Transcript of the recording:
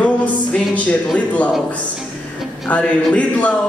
Jums viņš ir lidlauks. Arī lidlauks.